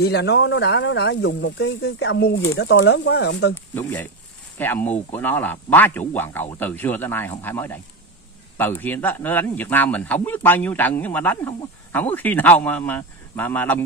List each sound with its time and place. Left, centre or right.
0.0 s speech: left
3.5 s a man's voice: centre